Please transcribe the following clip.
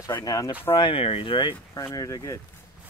Right now in the primaries, right? Primaries are good.